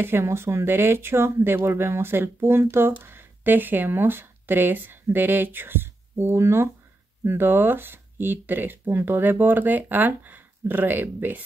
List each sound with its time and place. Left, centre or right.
0.0 s speech: right